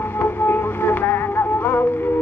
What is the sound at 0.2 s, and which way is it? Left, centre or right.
Music, left.